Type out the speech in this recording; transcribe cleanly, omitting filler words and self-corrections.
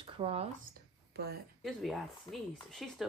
Crossed, but excuse me, I sneezed. She's still.